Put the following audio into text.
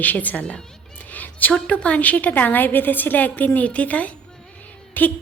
ভেসে চলা। ছোট্ট পানসিটা ডাঙায় বেঁধেছিল একদিন নির্দ্বিধায়, ঠিক।